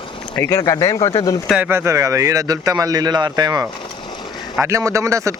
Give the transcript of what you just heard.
ఇక్కడ గడ్డకి వచ్చి దులిపితే అయిపోతుంది కదా, ఈడ దులిపితే మళ్ళీ ఇల్లులో పడతాయేమో. అట్లే ముద్ద ముద్ద.